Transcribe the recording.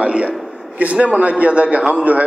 लिया। किसने मना किया था कि हम जो है।